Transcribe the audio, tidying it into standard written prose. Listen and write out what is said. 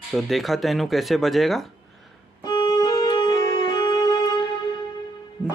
तो देखा तेनू कैसे बजेगा।